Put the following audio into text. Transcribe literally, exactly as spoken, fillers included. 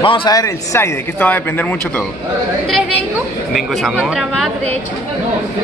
Vamos a ver el side, que esto va a depender mucho todo. Tres Denko. Denko es amor. Contra Back, de hecho.